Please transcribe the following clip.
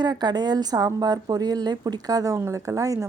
கடையல், சாம்பார், பொரியல்லே பிடிக்காதவங்களுக்கெல்லாம் இந்த